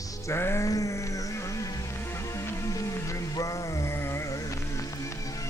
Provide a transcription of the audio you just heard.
Standing by.